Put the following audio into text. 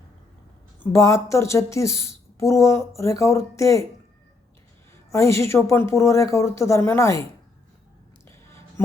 7236 पूर्व रेखावृत्त ते 8054 पूर्व रेखावृत्त दरम्यान आहे.